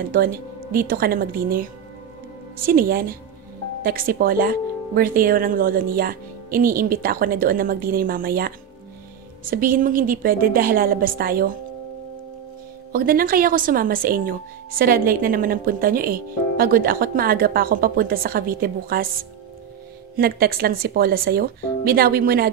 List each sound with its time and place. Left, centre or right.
0.1 s speech: right
12.9 s speech: right
20.2 s speech: right